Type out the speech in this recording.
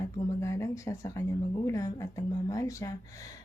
At gumagalang siya sa kanyang magulang at nagmamahal siya.